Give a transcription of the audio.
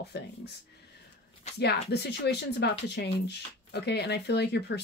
Things. Yeah, the situation's about to change, okay? And I feel like your person